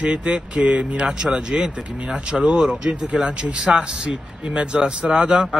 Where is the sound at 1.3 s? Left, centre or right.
Right.